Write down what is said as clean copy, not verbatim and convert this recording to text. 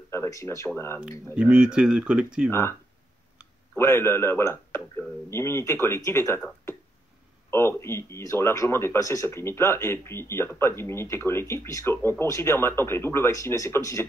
La vaccination, L'immunité collective. Ah. Ouais, voilà. Donc, l'immunité collective est atteinte. Or, ils ont largement dépassé cette limite-là, et puis il n'y a pas d'immunité collective, puisqu'on considère maintenant que les doubles vaccinés, c'est comme s'ils étaient